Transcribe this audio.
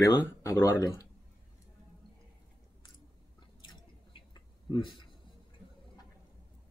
Crema, a probarlo.